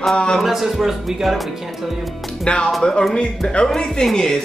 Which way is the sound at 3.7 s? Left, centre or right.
Centre.